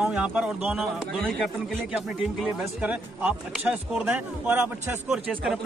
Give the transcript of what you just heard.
हूँ यहाँ पर और दोनों ही कैप्टन के लिए कि अपनी टीम के लिए बेस्ट करें, आप अच्छा स्कोर दें और आप अच्छा स्कोर चेस करें।